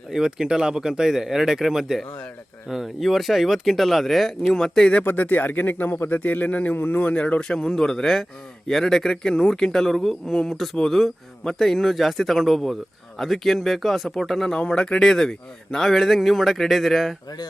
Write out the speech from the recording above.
50 quintal ಆಗ್ಬೇಕಂತ ಇದೆ 2 ಎಕರೆ ಮಧ್ಯೆ. 2 ಎಕರೆ. ಈ ವರ್ಷ 50 ಕ್ವಿಂಟಲ್ ಆದರೆ ನೀವು ಮತ್ತೆ ಇದೇ ಪದ್ಧತಿ, ಆರ್ಗ್ಯಾನಿಕ್ ನಮ್ಮ ಪದ್ಧತಿಯಲ್ಲೇನೆ ನೀವು ಮುನ್ನೂ ಒಂದು 2 ವರ್ಷ ಮುಂದುವರೆದ್ರೆ 2 ಎಕರೆಗೆ 100 ಕ್ವಿಂಟಲ್ವರೆಗೂ ಮುಟ್ಟಿಸ್ಬೋದು, ಮತ್ತೆ ಇನ್ನೂ ಜಾಸ್ತಿ ತಗೊಂಡು ಹೋಗ್ಬೋದು. ಅದಕ್ಕೆ ಏನು ಬೇಕೋ ಆ ಸಪೋರ್ಟನ್ನು ನಾವು ಮಾಡಕ್ಕೆ ರೆಡಿ ಇದ್ದೀವಿ. ನಾವು ಹೇಳಿದಂಗೆ ನೀವು ಮಾಡಕ್ಕೆ ರೆಡಿ ಇದ್ದೀರಾ? ರೆಡಿ.